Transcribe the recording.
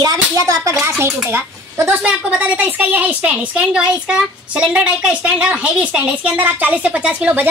गिरा भी दिया तो आपका ग्लास नहीं टूटेगा। तो दोस्त मैं आपको बता देता हूँ, इसका ये है स्टैंड। स्टैंड जो है इसका सिलेंडर टाइप का स्टैंड है और हैवी स्टैंड है। इसके अंदर आप 40 से 50 किलो वजन।